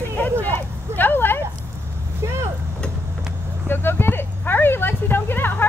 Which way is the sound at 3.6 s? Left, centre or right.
Left.